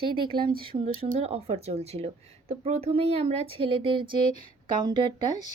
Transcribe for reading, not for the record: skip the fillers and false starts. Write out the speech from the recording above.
সেই দেখলাম যে সুন্দর সুন্দর অফার চলছিল। তো প্রথমেই আমরা ছেলেদের যে কাউন্টারটা।